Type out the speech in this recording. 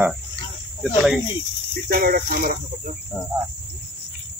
त्यसको लागि बिचमा एउटा खामा राख्नुपर्छ।